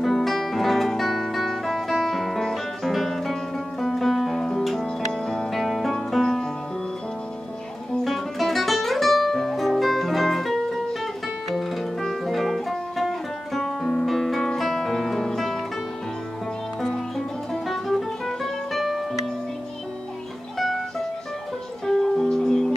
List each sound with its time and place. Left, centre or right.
0.0 s music: centre
5.5 s music: centre
8.0 s music: centre
12.3 s music: centre
17.5 s music: centre
20.5 s music: centre
21.8 s music: centre